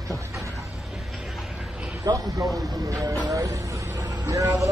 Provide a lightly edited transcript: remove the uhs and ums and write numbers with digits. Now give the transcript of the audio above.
Something's always in the way, right? Yeah, but